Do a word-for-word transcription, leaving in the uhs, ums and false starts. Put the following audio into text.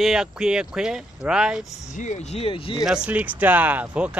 Kwekwe, right? Yeah, yeah, yeah. Ndina Slickstar.